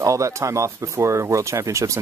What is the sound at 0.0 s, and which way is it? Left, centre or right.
Speech, right.